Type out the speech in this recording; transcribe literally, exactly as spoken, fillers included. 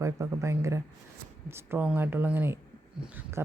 പൈപ്പൊക്കെ ഭയങ്കര സ്ട്രോങ് ആയിട്ടുള്ള ഇങ്ങനെ.